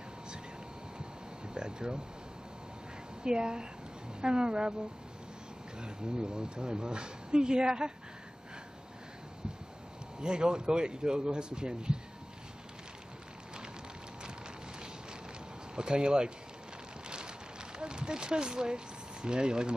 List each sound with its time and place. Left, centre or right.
0.9 s air conditioning: right
3.3 s speech: right
5.8 s speech: right
10.2 s speech: right
15.7 s speech: right
17.7 s speech: right